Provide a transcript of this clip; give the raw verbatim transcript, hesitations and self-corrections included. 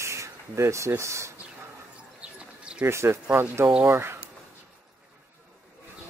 This is, here's the front door.